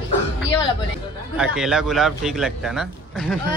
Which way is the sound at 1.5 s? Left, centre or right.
Centre.